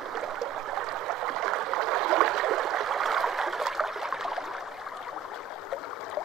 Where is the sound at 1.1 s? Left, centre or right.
Right.